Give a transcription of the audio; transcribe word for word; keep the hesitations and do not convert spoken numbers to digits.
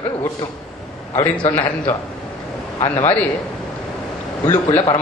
ஒட்டும் அப்படின்னு சொன்னாருன்றோம். அந்த மாதிரி உள்ளுக்குள்ள பரம.